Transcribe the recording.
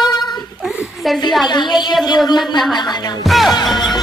सर्दी आ गई है, इसलिए अब रोज मत नहाना।